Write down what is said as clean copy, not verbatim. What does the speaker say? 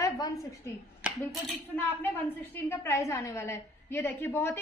160, बिल्कुल ठीक सुना आपने, 160 इनका प्राइस आने वाला है। ये देखिए बहुत ही।